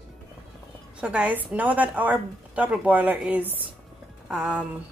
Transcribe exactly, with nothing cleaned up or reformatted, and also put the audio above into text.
So guys, now that our double boiler is um,